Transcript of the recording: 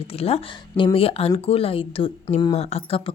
ಇಲ್ಲ. ನಿಮಗೆ ಅನುಕೂಲ ಇದ್ದು ನಿಮ್ಮ ಅಕ್ಕಪಕ್ಕ.